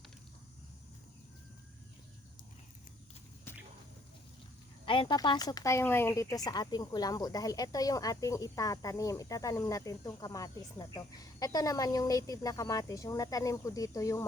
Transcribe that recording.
Ayan, papasok tayo ngayon dito sa ating kulambo dahil ito yung ating itatanim. Itatanim natin itong kamatis na to. Ito naman yung native na kamatis, yung natanim ko dito yung